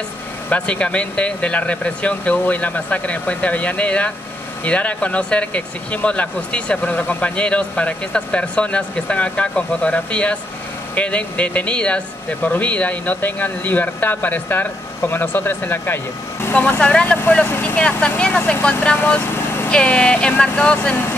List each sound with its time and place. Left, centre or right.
0.5 s speech: centre
16.5 s speech: centre
19.3 s a sound: left
19.7 s speech: centre